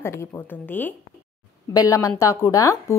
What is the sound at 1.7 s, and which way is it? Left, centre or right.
A woman's voice, left.